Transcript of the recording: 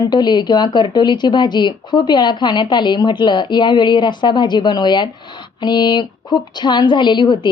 कंटोली किंवा करटोलीची भाजी खूप वेळा खाण्यात आली. म्हटलं यावेळी रस्सा भाजी बनवूयात आणि खूप छान झालेली होती.